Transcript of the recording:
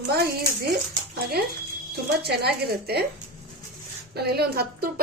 ತುಂಬ ಈಸಿ, ಹಾಗೆ ತುಂಬ ಚೆನ್ನಾಗಿರುತ್ತೆ. ನಾನಿಲ್ಲಿ ಒಂದು 10 ರೂಪಾಯಿ.